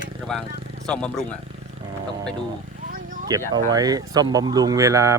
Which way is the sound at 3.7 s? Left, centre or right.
Centre.